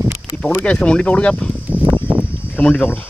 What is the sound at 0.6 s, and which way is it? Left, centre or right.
Speech, centre.